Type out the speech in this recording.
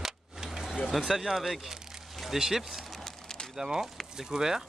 Donc ça vient avec des chips, évidemment, des couverts.